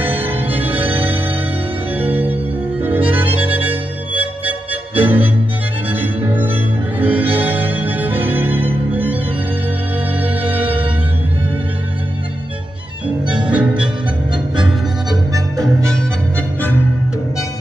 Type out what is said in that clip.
(no speech)